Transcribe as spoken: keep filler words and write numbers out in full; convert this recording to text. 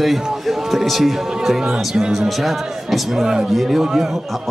Který, si, který nás měl hrozně moc rád, my jsme měli rádi jeho, jeho a.